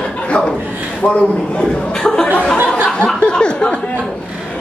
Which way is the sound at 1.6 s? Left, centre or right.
Centre.